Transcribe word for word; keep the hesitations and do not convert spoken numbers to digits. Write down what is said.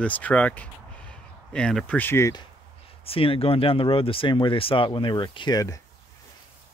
This truck and appreciate seeing it going down the road the same way they saw it when they were a kid.